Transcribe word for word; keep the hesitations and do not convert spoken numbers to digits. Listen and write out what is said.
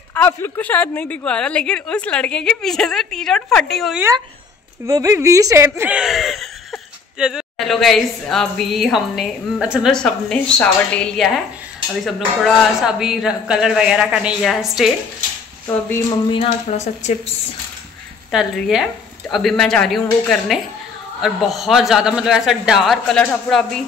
आप लोग को शायद नहीं दिख पा रहा, लेकिन उस लड़के के पीछे से टी शर्ट फटी हुई है, वो भी वी शेप में। जैसे हेलो गाइस, अभी हमने मतलब सबने शावर ले लिया है। अभी सब लोग थोड़ा सा अभी कलर वगैरह का नहीं लिया है स्टेन, तो अभी मम्मी ना थोड़ा सा चिप्स तल रही है, तो अभी मैं जा रही हूँ वो करने। और बहुत ज़्यादा मतलब ऐसा डार्क कलर था पूरा, अभी।